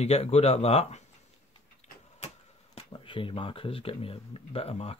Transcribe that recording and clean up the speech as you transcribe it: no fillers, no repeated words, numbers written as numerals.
You get good at that. Let's change markers, get me a better marker.